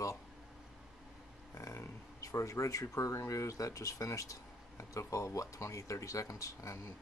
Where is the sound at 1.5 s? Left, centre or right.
Left.